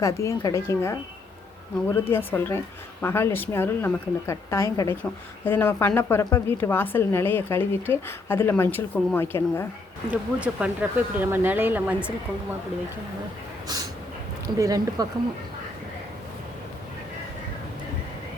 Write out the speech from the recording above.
அதிகம் கிடைக்குங்க. நான் உறுதியாக சொல்கிறேன். மகாலட்சுமி அருள் நமக்கு இந்த கட்டாயம் கிடைக்கும். இதை நம்ம பண்ண போகிறப்ப வீட்டு வாசல் நிலையை கழுவிட்டு அதில் மஞ்சள் குங்குமம் வைக்கணுங்க. இந்த பூஜை பண்ணுறப்ப இப்படி நம்ம நிலையில மஞ்சள் குங்குமம் இப்படி வைக்கணுங்க. இப்படி ரெண்டு பக்கமும்.